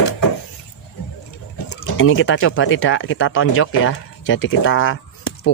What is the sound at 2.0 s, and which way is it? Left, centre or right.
Speech, left.